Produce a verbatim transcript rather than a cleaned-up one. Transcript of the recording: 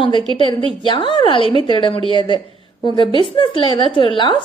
உங்ககிட்ட இருந்து யாராலையுமே திருட முடியாது. உங்க பிசினஸ்ல ஏதாச்சும் ஒரு லாஸ்.